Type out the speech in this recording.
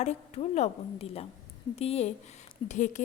আর একটু লবণ দিলাম, দিয়ে ঢেকে।